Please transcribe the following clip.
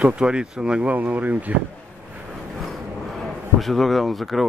Что творится на главном рынке после того, когда он закрывается.